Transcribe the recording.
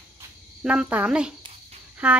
58 này. 2.